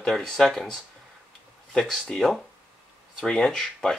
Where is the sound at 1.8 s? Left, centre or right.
Centre.